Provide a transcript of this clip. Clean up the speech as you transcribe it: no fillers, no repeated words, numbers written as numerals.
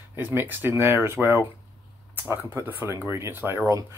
is mixed in there as well. I can put the full ingredients later on.